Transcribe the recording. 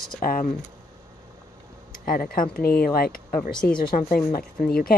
at a company like overseas or something, like from the UK.